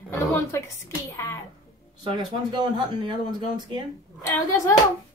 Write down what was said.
And the one's like a ski hat. So I guess one's going hunting, the other one's going skiing? I guess so.